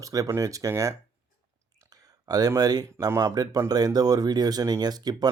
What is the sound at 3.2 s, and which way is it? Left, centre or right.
Speech, right.